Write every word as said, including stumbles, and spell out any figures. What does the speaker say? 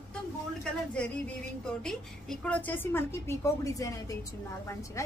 మొత్తం gold colour zari weaving తోటి ఇక్కడ వచ్చేసి మనకి పీకాక్ డిజైన్ అయితే ఇచ్చున్నారు మంచిగా.